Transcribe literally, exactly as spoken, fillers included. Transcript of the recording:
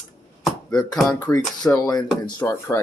the concrete settle in and start cracking.